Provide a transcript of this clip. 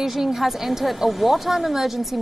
Beijing has entered a wartime emergency.